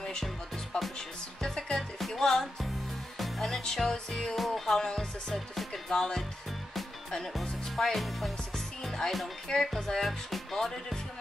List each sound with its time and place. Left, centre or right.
0.7 s music: centre
1.8 s music: centre
4.4 s music: centre
5.9 s speech: centre
7.3 s speech: centre